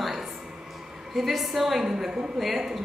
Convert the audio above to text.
A reversão ainda não é completa, a